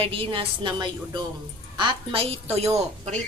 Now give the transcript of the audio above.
Sardinas na may udong at may tuyo.